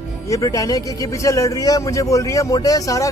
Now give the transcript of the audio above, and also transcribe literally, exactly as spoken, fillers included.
ये Britannia cake के पीछे लड़ रही है, मुझे बोल रही है मोटे सारा।